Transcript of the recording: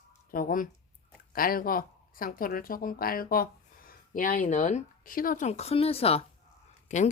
조금 깔고 상토를 조금 깔고, 이 아이는 키도 좀 크면서 굉장히.